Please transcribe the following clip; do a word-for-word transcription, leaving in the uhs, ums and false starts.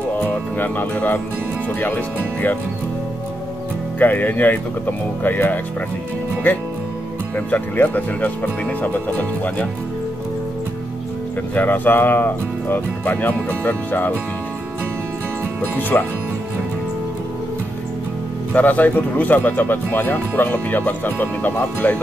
Dengan aliran surrealis, kemudian gayanya itu ketemu gaya ekspresi. Oke, dan bisa dilihat hasilnya seperti ini sahabat-sahabat semuanya. Dan saya rasa eh, kedepannya mudah-mudahan bisa lebih bagus lah. Saya rasa itu dulu sahabat-sahabat semuanya, kurang lebihnya Bang Samson minta maaf. Bila itu.